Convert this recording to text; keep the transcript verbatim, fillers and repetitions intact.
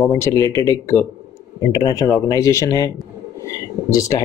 से रिलेटेड एक international organisation है जिसका।